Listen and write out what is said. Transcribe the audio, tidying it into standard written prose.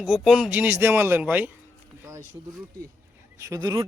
গোপন জিনিস দিয়ে মারলেন ভাই? ভাই শুধু রুটি। শুধু রুটি।